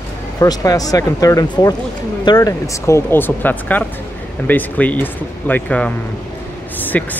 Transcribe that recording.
First class, second, third, and fourth. Third, it's called also Platzkart, and basically it's like 6